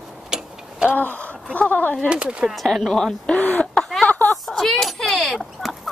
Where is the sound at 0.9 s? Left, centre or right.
Left.